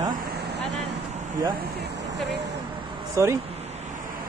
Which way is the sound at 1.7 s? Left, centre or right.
Right.